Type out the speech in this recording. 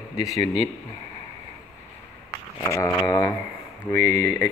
This unit, we